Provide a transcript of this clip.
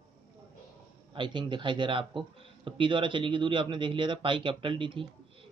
I think दिखाई दे रहा है आपको। तो P द्वारा चली गई दूरी आपने देख लिया था, pi capital D थी।